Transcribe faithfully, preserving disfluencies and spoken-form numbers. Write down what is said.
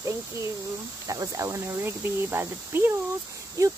Thank you. That was Eleanor Rigby by the Beatles. You